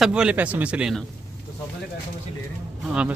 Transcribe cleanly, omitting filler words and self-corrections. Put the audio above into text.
सब वाले पैसों में से लेना। तो सब वाले पैसों में से ले रहे हैं। हाँ।